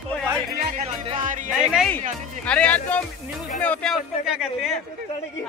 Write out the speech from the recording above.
नहीं नहीं, अरे यार जो न्यूज में होते हैं उसको क्या कहते हैं?